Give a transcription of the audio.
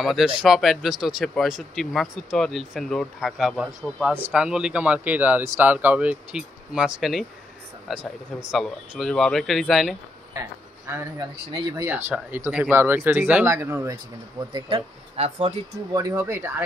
আমাদের শপ অ্যাড্রেসটা হচ্ছে 65 Maksud tower, Elephant road, Dhaka 1205, star Mallika market আর স্টার কাবের ঠিক মাঝখানেই। আচ্ছা, এটা থাকবে সালোয়ার। চলে যাবো আরো একটা ডিজাইনে। হ্যাঁ, আমিনা কালেকশন। এই যে ভাইয়া। আচ্ছা, এটা থাকবে আরো একটা ডিজাইন লাগানো রয়েছে কিন্তু প্রত্যেকটা। 42 বডি হবে এটা।